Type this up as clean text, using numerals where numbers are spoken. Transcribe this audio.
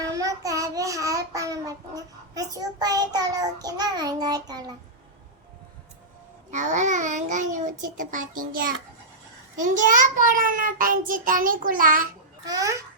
அம்மாக்காக help பண்ண பார்த்தீங்க. நான் சூப்பராக தொலை ஓகேனா வெங்காயத்தொலை எவ்வளோ வெங்காயம் ஊற்றிட்டு பார்த்தீங்க. எங்கேயா போடணும் பஞ்சு தண்ணிக்குள்ள. ஆ.